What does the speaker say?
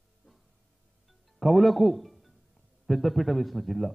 కవులకు పెద్దపీట వేసిన జిల్లా.